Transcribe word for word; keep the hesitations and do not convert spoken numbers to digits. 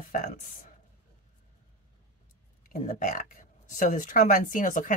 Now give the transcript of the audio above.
Fence in the back. So this tromboncinos will kind